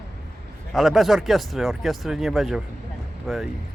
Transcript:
Ale bez orkiestry, orkiestry nie będzie.